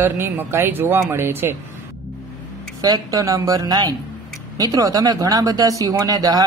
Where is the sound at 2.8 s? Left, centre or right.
Right.